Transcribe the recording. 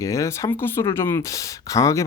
3코스를 좀 강하게.